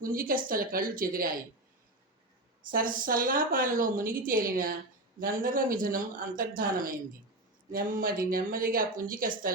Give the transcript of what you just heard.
పుంజికస్థల కళ్ళు చెదిరాయి. సరస సల్లాపాలలో మునిగి తేలిన గంధర్వ మిథునం అంతర్ధానమైంది. నెమ్మది నెమ్మదిగా పుంజికస్థల.